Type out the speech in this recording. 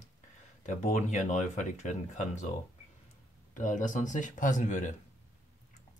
der Boden hier neu verlegt werden kann, so, da das sonst nicht passen würde.